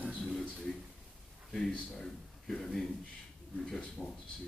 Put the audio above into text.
Responsibility. Please don't give an inch. We just want to see.